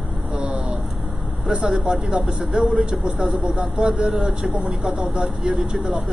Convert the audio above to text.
Presa de partid a PSD-ului, ce postează Bogdan Toader, ce comunicat au dat ieri cei de la